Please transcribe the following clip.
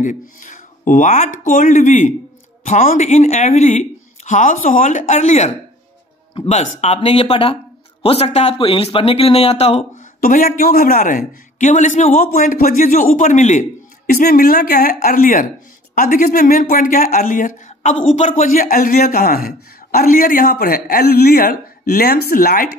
What could be found in every household earlier. बस आपने ये पढ़ा, हो सकता है आपको इंग्लिश पढ़ने के लिए नहीं आता हो, तो भैया क्यों घबरा रहे हैं, केवल इसमें वो पॉइंट खोजिए जो ऊपर मिले। इसमें मिलना क्या है, अर्लियर। अब देखिए इसमें मेन पॉइंट क्या है, अर्लियर। अब ऊपर खोजिए अर्लियर कहाँ है, अर्लियर यहां पर है, earlier lamps light.